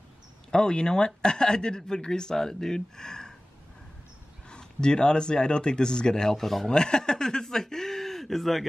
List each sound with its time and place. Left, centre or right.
0.5 s speech: centre
4.5 s speech: left
6.7 s speech: centre